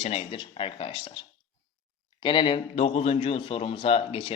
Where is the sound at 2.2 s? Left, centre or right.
Centre.